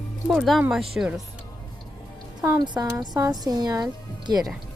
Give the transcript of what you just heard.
Buradan başlıyoruz. Tam sağ, sağ sinyal, geri.